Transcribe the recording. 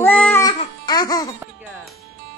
Tiga.